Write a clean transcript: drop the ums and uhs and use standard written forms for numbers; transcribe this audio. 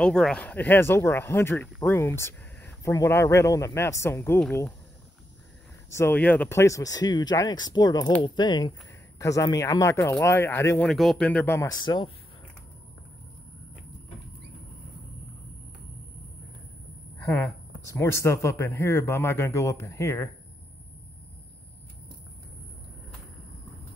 It has over 100 rooms from what I read on the maps on Google. So yeah, the place was huge. I didn't explore the whole thing because, I mean, I'm not gonna lie, I didn't want to go up in there by myself. Huh. There's more stuff up in here, but I'm not gonna go up in here.